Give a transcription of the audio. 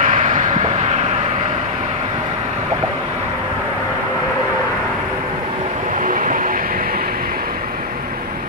(no speech)